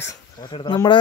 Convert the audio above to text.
നമ്മുടെ.